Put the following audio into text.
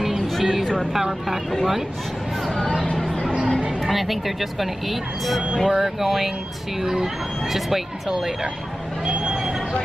And cheese or a power pack lunch. And I think they're just going to eat. We're going to just wait until later.